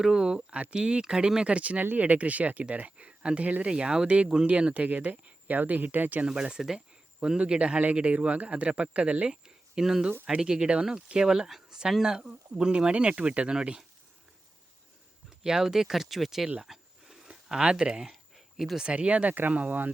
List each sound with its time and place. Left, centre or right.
0.0 s speech: centre; by 6.2 s right
6.2 s speech: centre
15.4 s speech: centre
16.6 s a sound: centre
18.9 s speech: right